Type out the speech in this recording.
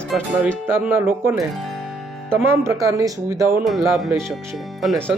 આસપાસના વિસ્તારના લોકોને તમામ પ્રકારની સુવિધાઓનો લાભ લઈ શકશે અને.